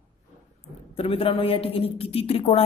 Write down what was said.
तर मित्रांनो, या ठिकाणी किती त्रिकोण?